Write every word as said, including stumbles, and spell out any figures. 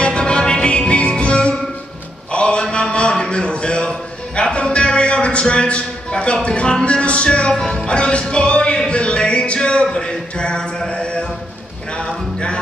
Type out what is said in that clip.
At the money need these blues, all in my monumental hell. Out the Mariana Trench, back up the continental shelf. I know this boy is a little angel, but it drowns out of hell when I'm down.